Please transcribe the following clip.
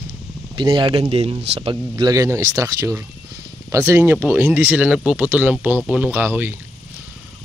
Pinayagan din sa paglagay ng structure. Pansinin niyo po, hindi sila nagpuputol ng punong kahoy.